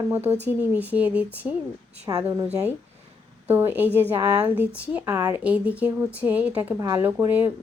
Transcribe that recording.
মতো চিনি মিশিয়ে দিচ্ছি স্বাদ অনুযায়ী। তো এই যে জাল দিচ্ছি, আর এই দিকে হচ্ছে এটাকে ভালো করে।